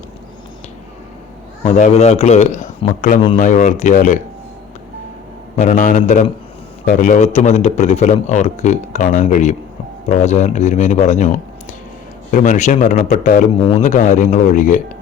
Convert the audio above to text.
മാതാപിതാക്കൾ മക്കളെ നന്നായി വളർത്തിയാൽ മരണാനന്തരം പരലോകത്തും അതിന്റെ പ്രതിഫലം അവർക്ക് കാണാൻ കഴിയും. പ്രവാചകൻ തിരുമേനി പറഞ്ഞു, ഒരു മനുഷ്യൻ മരണപ്പെട്ടാലും മൂന്ന് കാര്യങ്ങൾ ഒഴികെ.